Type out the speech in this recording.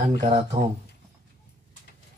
करत हूँ।